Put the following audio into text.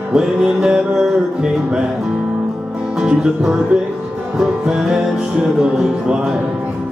When you never came back. She's a perfect professional's wife.